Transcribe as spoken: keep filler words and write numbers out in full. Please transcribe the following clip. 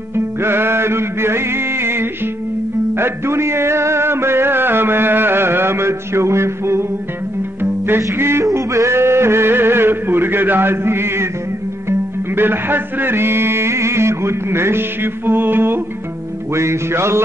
قالوا اللي بيعيش الدنيا ياما ياما ياما تشوفه، تشقيه بفرقة عزيز بالحسرة ريق وتنشفه، وإن شاء الله.